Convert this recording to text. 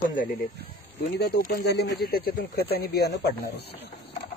Open झालेले आहेत. दोन्ही दात ओपन झाले म्हणजे त्याच्यातून खत आणि बियाणं पडणार.